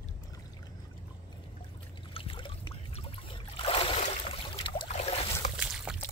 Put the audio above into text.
(no speech)